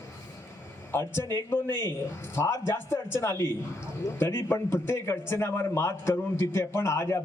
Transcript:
अडचण एक दोन नाही, फार जास्त अडचण आली, तरी पण प्रत्येक अडचणावर मात करून तिथे आपण आज या.